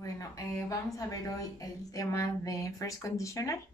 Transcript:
Bueno, vamos a ver hoy el tema de First Conditional.